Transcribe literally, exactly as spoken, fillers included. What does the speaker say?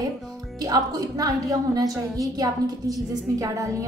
कि आपको इतना आइडिया होना चाहिए कि आपने कितनी चीज़ें इसमें क्या डालनी है।